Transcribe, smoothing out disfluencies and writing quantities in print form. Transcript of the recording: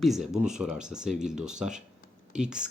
Bize bunu sorarsa sevgili dostlar, x.